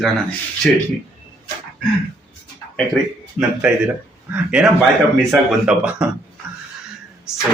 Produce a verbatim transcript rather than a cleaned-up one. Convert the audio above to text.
ಚಟ್ನಿ. ಯಾಕ್ರಿ ನಗ್ತಾ ಇದ್ದೀರಾ? ಏನೋ ಬಾಯ್ ತಪ್ಪು ಮಿಸ್ ಆಗಿ ಬಂತಪ್ಪ. ಸೊ.